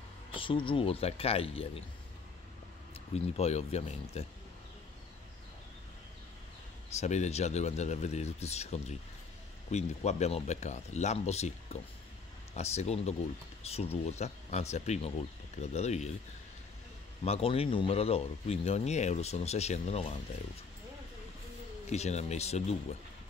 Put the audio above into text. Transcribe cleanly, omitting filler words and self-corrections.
Su ruota Cagliari. Quindi poi ovviamente sapete già dove andare a vedere tutti questi scontrini. Quindi qua abbiamo beccato lampo secco al secondo colpo su ruota, anzi al primo colpo che l'ho dato ieri, ma con il numero d'oro, quindi ogni euro sono 690 euro. Chi ce ne ha messo due?